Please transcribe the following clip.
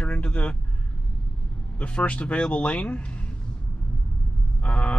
Turn into the first available lane.